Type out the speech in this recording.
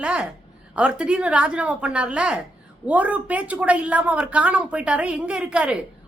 அவர் திடீர்னு ராஜினாமா பண்ணார்ல, ஒரு பேச்சு கூட இல்லாம அவர் காணாம போயிட்டாரு. எங்க இருக்காரு?